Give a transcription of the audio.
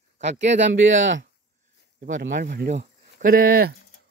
갈게, 담비야. 이봐라, 말 말려. 그래.